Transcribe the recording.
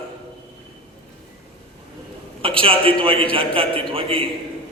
ಪಕ್ಷಾತೀತವಾಗಿ, ಜಾತ್ಯತೀತವಾಗಿ.